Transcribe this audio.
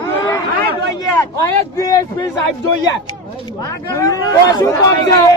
અહીંયા ડીએસપી સાહેબ જોઈએ. તો શું કામ છે?